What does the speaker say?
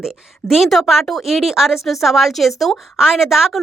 దీంతో పాటు ఈడీ అరెస్టును సవాల్ చేస్తూ ఆయన దాఖలు